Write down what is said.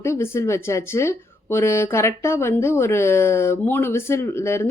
Whistle வச்சாச்சு. ஒரு கரெக்டாக வந்து ஒரு 3 விசில்லேருந்து.